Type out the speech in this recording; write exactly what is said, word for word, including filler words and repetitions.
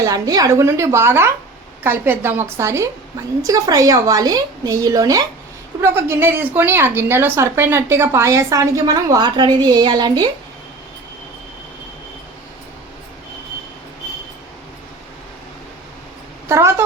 అండి. అడుగు నుండి బాగా కలిపేద్దాం ఒకసారి, మంచిగా ఫ్రై అవ్వాలి నెయ్యిలోనే. ఇప్పుడు ఒక గిన్నె తీసుకొని ఆ గిన్నెలో సరిపోయినట్టుగా పాయాసానికి మనం వాటర్ అనేది వేయాలండి. తర్వాత.